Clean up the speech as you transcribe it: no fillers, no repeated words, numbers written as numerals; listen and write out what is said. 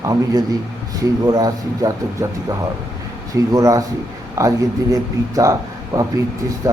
আমি যদি সিংহ রাশি জাতক জাতিকা হয়, সিংহ রাশি আজকের দিনে পিতা বা পিতৃস্থান।